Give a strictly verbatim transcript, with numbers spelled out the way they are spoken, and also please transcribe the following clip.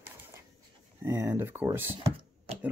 And of course,